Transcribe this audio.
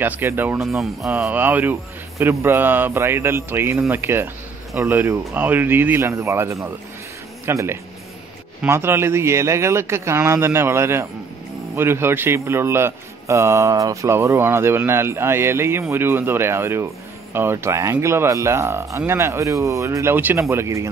Cascade down എന്നും ആ ഒരു ബ്രൈഡൽ ട്രെയിൻ എന്നൊക്കെ ഉള്ളൊരു ആ ഒരു രീതിയിലാണ് ഇത് വളരുന്നത്. കണ്ടില്ലേ? മാത്രമല്ല ഇത് ഇലകളൊക്കെ കാണാൻ തന്നെ വളരെ ഒരു ഹേർട്ട് ഷേപ്പിലുള്ള ഫ്ലവറുമാണ്. അതേപോലെ തന്നെ ആ ഇലയും ഒരു എന്താ പറയുക, ഒരു ട്രയാങ്കുലർ അല്ല, അങ്ങനെ ഒരു ലവ് ചിഹ്നം പോലൊക്കെ ഇരിക്കുന്നത്.